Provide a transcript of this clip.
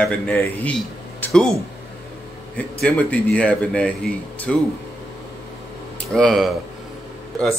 Having that heat too. Timothy be having that heat too. A